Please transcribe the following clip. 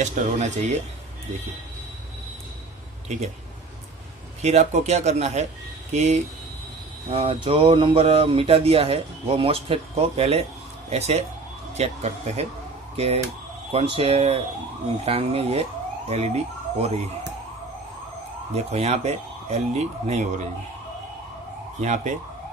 Tester होना चाहिए, देखिए, ठीक है। फिर आपको क्या करना है कि जो नंबर मिटा दिया है वो मॉसफेट को पहले ऐसे चेक करते हैं कि कौन से टांग में ये एलईडी हो रही है। देखो यहाँ पे एलईडी नहीं हो रही है, यहाँ पे।